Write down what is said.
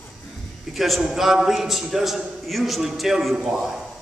Because when God leads, He doesn't usually tell you why.